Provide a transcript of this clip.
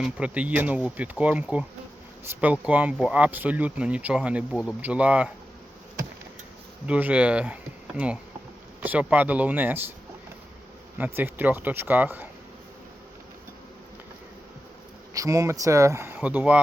Протеїнову підкормку з пилком, бо абсолютно нічого не було. Бджола дуже, ну, все падало вниз на цих трьох точках. Чому ми це годували?